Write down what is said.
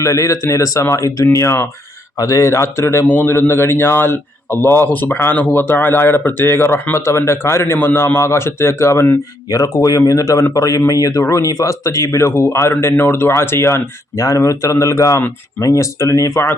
ലൈലത്തിൻ ഇല സമാഇ ദുനിയാ. അതേ രാത്രിയുടെ മൂന്നിലൊന്ന് കഴിഞ്ഞാൽ അള്ളാഹു സുബ്ഹാനഹു വതആലയുടെ പ്രത്യേക റഹ്മത്ത്, അവന്റെ കാരുണ്യം ഒന്നാം ആകാശത്തേക്ക് അവൻ ഇറക്കുകയും എന്നിട്ട് അവൻ പറയും, മയ്യദ്ഉനി ഫഅസ്തജീബ് ലഹു, ആരുണ്ട് എന്നോട് ദുആ ചെയ്യാൻ, ഞാൻ ഉത്തരം നൽകാം. മൻ യസ്അലുനി.